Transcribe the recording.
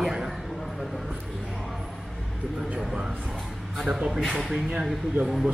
Ya. Kita coba. Ada topping-toppingnya gitu, jagung.